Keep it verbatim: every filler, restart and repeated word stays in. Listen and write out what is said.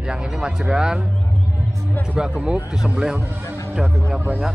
Yang ini majeran juga gemuk, disembelih dagingnya banyak.